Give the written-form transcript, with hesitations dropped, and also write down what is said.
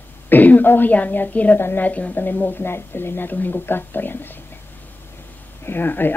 Ohjaan ja kirjoitan näytelmän, mutta ne muut näyttelee. Minä tulen niinku kattojana sinne. Ja.